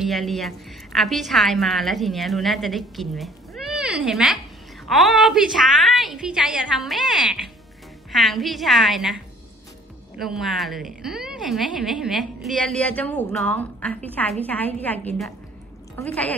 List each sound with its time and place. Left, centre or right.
0.0 s a woman's voice: centre